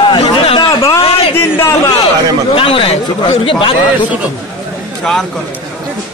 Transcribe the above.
जिंदाबाद जिंदाबाद। काम हो रहा है। 4 करोड़।